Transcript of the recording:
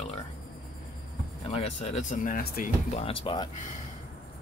And like I said, it's a nasty blind spot.